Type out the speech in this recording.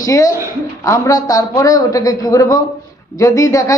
মিশিয়ে আমরা তারপরে ওটাকে কী করব, যদি দেখা।